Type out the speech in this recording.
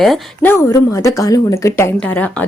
நான் ஒரு மாத காலம் உனக்கு டைம் தரேன்.